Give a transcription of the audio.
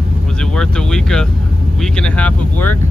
Was it worth the week and a half of work?